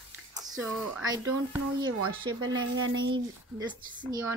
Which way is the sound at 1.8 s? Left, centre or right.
Right.